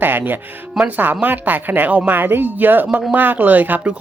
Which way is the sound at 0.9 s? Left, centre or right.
Right.